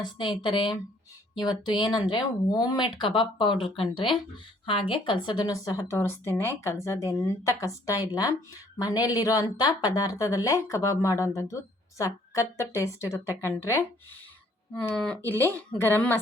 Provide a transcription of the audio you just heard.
ಸ್ನೇಹಿತರೆ, ಇವತ್ತು ಏನಂದರೆ home made kebab powder ಕಣ್ರಿ. ಹಾಗೆ ಕಲ್ಸೋದನ್ನು ಸಹ ತೋರಿಸ್ತೀನಿ. ಕಲ್ಸೋದು ಎಂಥ ಕಷ್ಟ ಇಲ್ಲ, ಮನೆಯಲ್ಲಿರೋ ಅಂಥ ಪದಾರ್ಥದಲ್ಲೇ ಕಬಾಬ್ ಮಾಡೋವಂಥದ್ದು ಸಖತ್ತು ಟೇಸ್ಟ್ ಇರುತ್ತೆ ಕಣ್ರಿ. ಇಲ್ಲಿ ಗರಂ.